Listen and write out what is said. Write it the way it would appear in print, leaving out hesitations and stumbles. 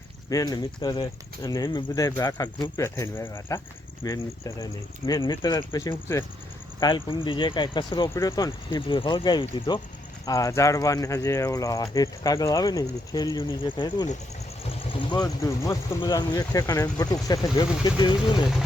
મેં ને મિત્રે અને એમ બધા આખા ગ્રુપે થઈને વાવ્યા હતા. મેન મિત્ર નહીં, મેન મિત્ર જ. પછી શું છે, કાલ પમદી જે કાંઈ કચરો પડ્યો હતો ને એ બધું સળગાવી દીધો. આ ઝાડવાને જે ઓલા હેઠ કાગળ આવે ને, એની થેલીઓની જે કાંઈ હતું ને, એ બધું મસ્ત મજાનું એક ઠેકાણે બટુક સાથે ભેગું કરી દીધું હતું ને.